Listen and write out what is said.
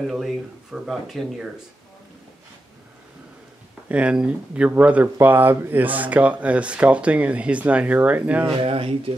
Italy for about 10 years. And your brother Bob is sculpting, and he's not here right now? Yeah, he just.